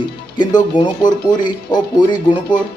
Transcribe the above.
କିନ୍ତୁ ଗୁଣୁପୁର ପୁରୀ ଓ ପୁରୀ ଗୁଣୁପୁର।